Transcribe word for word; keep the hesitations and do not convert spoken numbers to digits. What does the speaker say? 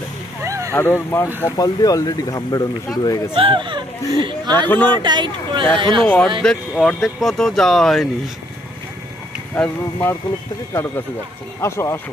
আর ওর মার কপাল দিয়ে অলরেডি ঘাম বেরোনো শুরু হয়ে গেছে। এখনো এখনো অর্ধেক অর্ধেক পথও যাওয়া হয়নি, আর ওর মার কোলের থেকে কারো কাছে যাচ্ছে না। আসো আসো।